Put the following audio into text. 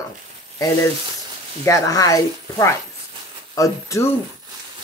And it's got a high price. A dupe.